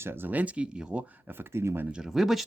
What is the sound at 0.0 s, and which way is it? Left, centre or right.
Speech, right.